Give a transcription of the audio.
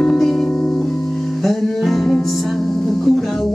Unless I could.